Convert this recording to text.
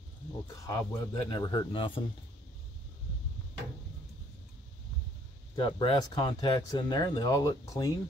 A little cobweb, that never hurt nothing. Got brass contacts in there and they all look clean.